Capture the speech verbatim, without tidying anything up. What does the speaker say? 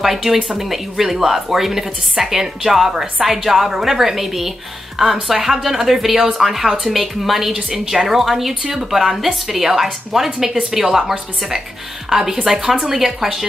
By doing something that you really love, or even if it's a second job or a side job or whatever it may be. Um, so I have done other videos on how to make money just in general on YouTube, but on this video, I wanted to make this video a lot more specific uh, because I constantly get questions.